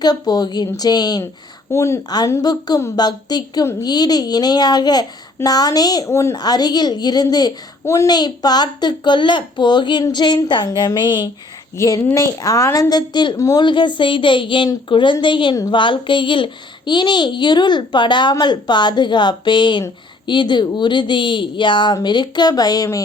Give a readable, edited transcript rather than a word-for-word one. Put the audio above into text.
போகின்றேன். உன் அன்புக்கும் பக்திக்கும் ஈடு இணையாக நானே உன் அருகில் இருந்து உன்னை பார்த்து கொள்ள போகின்றேன் தங்கமே. என்னை ஆனந்தத்தில் மூழ்க செய்த என் குழந்தையின் வாழ்க்கையில் இனி இருள் படாமல் பாதுகாப்பேன். இது உறுதி. யாம் இருக்க பயமே.